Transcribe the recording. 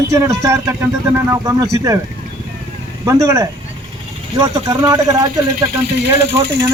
ನಡೆಸ್ತಾ ಇರ್ತಕ್ಕಂಥದ್ದನ್ನು ನಾವು ಗಮನಿಸಿದ್ದೇವೆ. ಬಂಧುಗಳೇ, ಇವತ್ತು ಕರ್ನಾಟಕ ರಾಜ್ಯದಲ್ಲಿರ್ತಕ್ಕಂಥ 7 ಕೋಟಿ ಜನ.